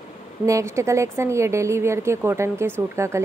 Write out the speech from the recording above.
Next collection ये daily wear के cotton के सूट का।